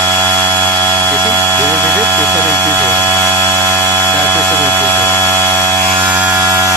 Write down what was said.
देखिए धीरे धीरे प्रेशर इंक्रीज हो रहा है, tyre pressure increase हो रहा है।